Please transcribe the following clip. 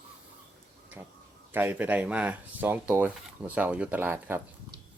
ครับไก่ไปได้มาสองตัวเมื่อเช้าอยู่ตลาดครับ